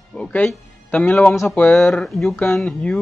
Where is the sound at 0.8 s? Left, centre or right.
Left.